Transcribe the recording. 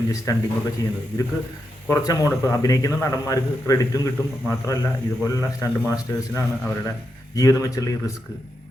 സ്റ്റണ്ടിങ്ങൊക്കെ ചെയ്യുന്നത്. ഇവർക്ക് കുറച്ച് എമൗണ്ട്, ഇപ്പോൾ അഭിനയിക്കുന്ന നടന്മാർക്ക് ക്രെഡിറ്റും കിട്ടും. മാത്രമല്ല ഇതുപോലുള്ള സ്റ്റണ്ട് മാസ്റ്റേഴ്സിനാണ് അവരുടെ ജീവിതം വെച്ചുള്ള ഈ റിസ്ക്.